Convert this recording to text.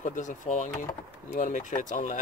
It doesn't fall on you. You want to make sure it's on last.